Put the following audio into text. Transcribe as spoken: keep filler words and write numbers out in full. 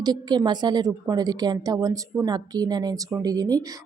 ಇದಕ್ಕೆ ಮಸಾಲೆ ರುಬ್ಕೊಳ್ಳೋದಕ್ಕೆ ಅಂತ ಒಂದು ಸ್ಪೂನ್ ಅಕ್ಕಿನ ನೆನೆಸ್ಕೊಂಡಿದ್ದೀನಿ.